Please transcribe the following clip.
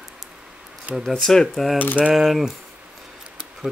So that's it. And then put